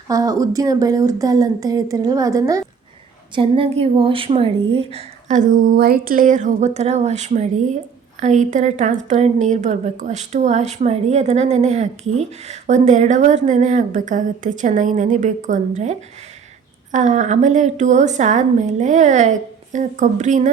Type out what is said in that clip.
ಉದ್ದಿನ ಬೇಳೆ, ಉರ್ದಾಲ್ ಅಂತ ಹೇಳ್ತಾರಲ್ವ, ಅದನ್ನು ಚೆನ್ನಾಗಿ ವಾಶ್ ಮಾಡಿ, ಅದು ವೈಟ್ ಲೇಯರ್ ಹೋಗೋ ಥರ ವಾಶ್ ಮಾಡಿ, ಈ ಥರ ಟ್ರಾನ್ಸ್ಪರೆಂಟ್ ನೀರು ಬರಬೇಕು ಅಷ್ಟು ವಾಶ್ ಮಾಡಿ ಅದನ್ನು ನೆನೆ ಹಾಕಿ 1-2 ಅವರ್ ನೆನೆ ಹಾಕಬೇಕಾಗತ್ತೆ ಚೆನ್ನಾಗಿ ನೆನಿಬೇಕು ಅಂದರೆ. ಆಮೇಲೆ 2 ಅವರ್ಸ್ ಆದಮೇಲೆ ಕೊಬ್ಬರಿನ.